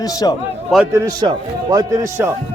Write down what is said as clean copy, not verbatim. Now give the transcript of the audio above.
3500, 3500, 3500।